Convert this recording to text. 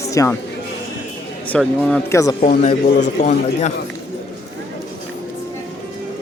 Християн. Сьогодні воно таке заповнене, як було заповнене на днях.